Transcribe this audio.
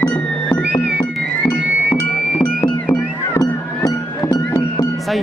最